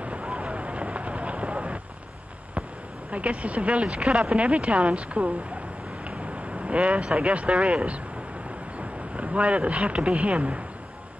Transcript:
I guess it's a village cut up in every town and school. Yes, I guess there is. But why did it have to be him?